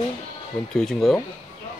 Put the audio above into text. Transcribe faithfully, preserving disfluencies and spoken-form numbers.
이건 돼지인가요?